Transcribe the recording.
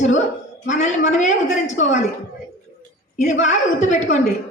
మనల్ని మనమే ఉద్ధరించుకోవాలి. ఇది బాగా గుర్తుపెట్టుకోండి.